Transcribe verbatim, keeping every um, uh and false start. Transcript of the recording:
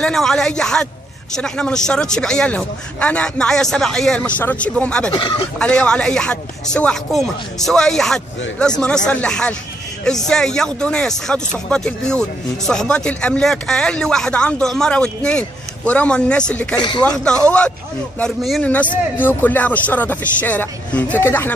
علينا وعلى اي حد، عشان إحنا ما نشرطش بعيالهم. أنا معايا سبع عيال ما اشترطش بهم ابدا، عليا وعلى اي حد، سواء حكومة سواء اي حد. لازم نصل لحل. إزاي ياخدوا ناس خدوا صحبات البيوت، صحبات الأملاك، أقل واحد عنده عمارة واثنين، ورمى الناس اللي كانت واخده اوض، مرميين الناس دي كلها بالشرده في الشارع. فكده إحنا.